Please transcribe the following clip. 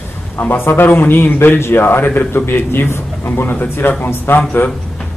Ambasada României în Belgia are drept obiectiv îmbunătățirea constantă.